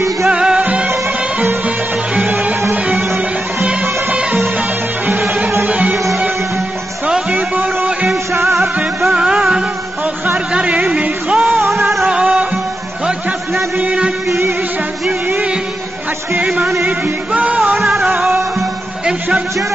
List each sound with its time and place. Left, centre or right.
0.3 s music: centre
2.2 s music: right
5.7 s music: right
7.1 s a sound: centre
9.1 s music: centre
13.7 s a sound: centre
16.8 s music: right
18.0 s music: centre